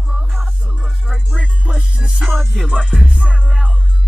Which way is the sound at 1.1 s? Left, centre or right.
Centre.